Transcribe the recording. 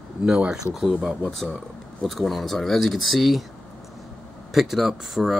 No actual clue about what's going on inside of it. As you can see, picked it up for